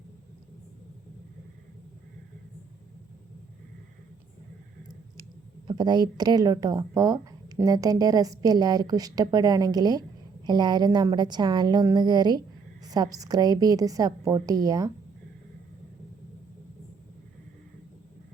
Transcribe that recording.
അപ്പോൾ അതാ ഇത്രയേ ഉള്ളൂ കേട്ടോ. അപ്പോൾ ഇന്നത്തെ എന്റെ റെസിപ്പി എല്ലാവർക്കും ഇഷ്ടപ്പെടുകയാണെങ്കിൽ എല്ലാവരും നമ്മുടെ ചാനലൊന്ന് കയറി സബ്സ്ക്രൈബ് ചെയ്ത് സപ്പോർട്ട് ചെയ്യുക.